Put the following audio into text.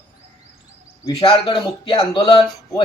विशाळगड मुक्ती आंदोलन व.